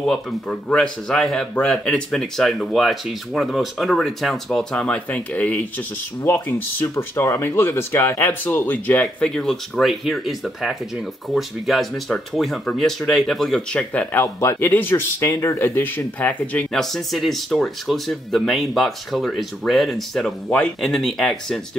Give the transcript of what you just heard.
Up and progress as I have, Brad, and it's been exciting to watch. He's one of the most underrated talents of all time, I think. He's just a walking superstar. I mean, look at this guy. Absolutely jacked. Figure looks great. Here is the packaging, of course. If you guys missed our toy hunt from yesterday, definitely go check that out. But it is your standard edition packaging. Now, since it is store exclusive, the main box color is red instead of white, and then the accents do